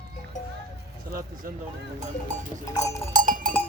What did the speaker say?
Selahattin sen de onu.